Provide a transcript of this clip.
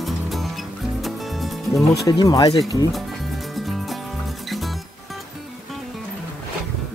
Tem mosca demais aqui.